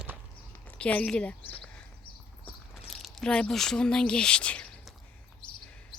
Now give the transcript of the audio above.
Geldiler. Ray boşluğundan geçti.